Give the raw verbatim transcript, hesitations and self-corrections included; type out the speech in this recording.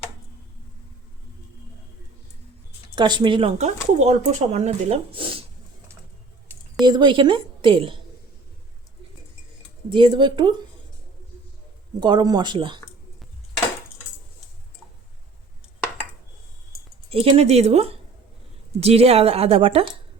কাশ্মীরি লঙ্কা খুব অল্প সামান্য দিলাম। দিয়ে দেবো এখানে তেল, দিয়ে দেবো একটু গরম মশলা। এখানে দিয়ে দেবো জিরে আদা বাটা।